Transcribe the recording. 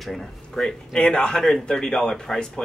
Trainer. Great. And $130 price point.